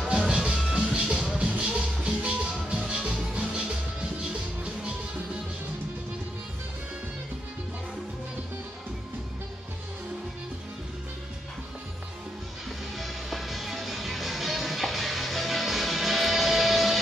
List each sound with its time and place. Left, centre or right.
0.0 s music: centre
0.3 s music: centre
12.9 s music: centre